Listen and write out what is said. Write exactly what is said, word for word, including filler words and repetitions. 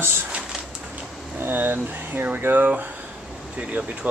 And here we go, T D W twelve.